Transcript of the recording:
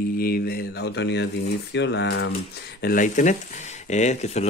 De la otra unidad de inicio, la Enlightened, que son